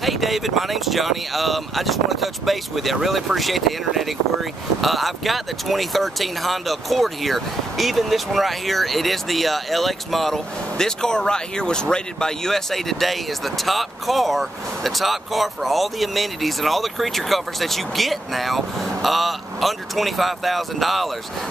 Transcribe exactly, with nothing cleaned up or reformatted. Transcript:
Hey David, my name's Johnny. Um, I just want to touch base with you. I really appreciate the internet inquiry. Uh, I've got the twenty thirteen Honda Accord here. Even this one right here, it is the uh, L X model. This car right here was rated by U S A Today as the top car, the top car for all the amenities and all the creature comforts that you get now, uh, under twenty-five thousand dollars.